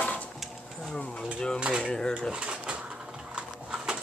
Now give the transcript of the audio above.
I'm gonna zoom in here to.